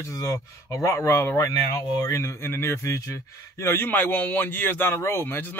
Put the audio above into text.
A Rottweiler right now or in the near future. You know, you might want one years down the road, man. Just